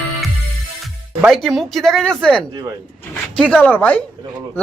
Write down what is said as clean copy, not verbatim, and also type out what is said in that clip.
ভাই কি মুখ কি দেখা যাচ্ছেন? জি ভাই। কি কালার ভাই? এটা হলুদ।